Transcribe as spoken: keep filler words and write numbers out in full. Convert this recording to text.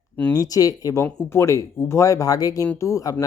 নিচে এবং উপরে উভয় ভাগে কিন্তু আপনার।